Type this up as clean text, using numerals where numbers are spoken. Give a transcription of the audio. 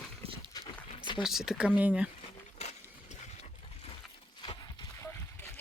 Zobaczcie te kamienie.